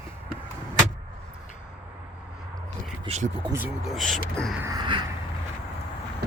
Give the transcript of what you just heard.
Добре, пішли по кузову далі.